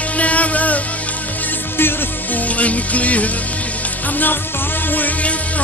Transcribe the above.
Narrow is beautiful and clear. I'm not far away.